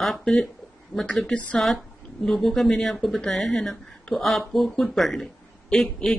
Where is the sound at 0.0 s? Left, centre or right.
Centre.